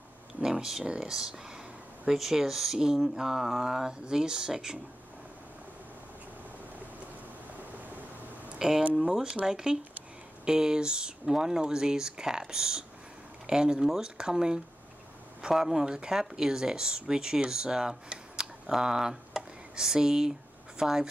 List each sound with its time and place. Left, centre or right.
0.4 s speech: centre
8.5 s speech: centre